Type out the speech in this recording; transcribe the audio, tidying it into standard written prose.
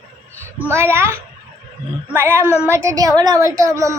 मला मम्माचं जेवण आवडतं.